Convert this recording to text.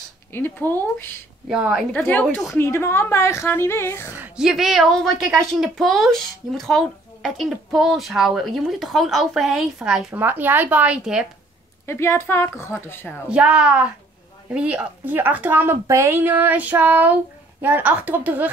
In de pols? Ja, in de pols. Dat helpt toch niet? De aambeien gaan niet weg. Jawel, want kijk, als je in de pols... Je moet gewoon het in de pols houden. Je moet het er gewoon overheen wrijven. Maakt niet uit waar je het hebt. Heb jij het vaker gehad of zo? Ja. Hier achteraan mijn benen en zo. Ja, en achter op de rug.